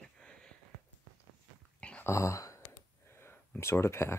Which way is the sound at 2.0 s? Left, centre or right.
Left.